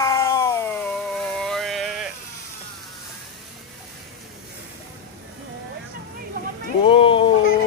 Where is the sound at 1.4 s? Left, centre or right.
Centre.